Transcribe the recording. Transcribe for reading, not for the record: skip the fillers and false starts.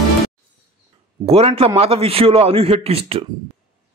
గోరంట్ల మాధవ్ ఇష్యూలో అనూహ్య ట్విస్ట్.